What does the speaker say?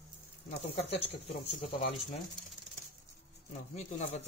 Na tą karteczkę, którą przygotowaliśmy. No, mi tu nawet